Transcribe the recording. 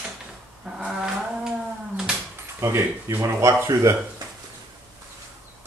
Ah. Okay, you want to walk through the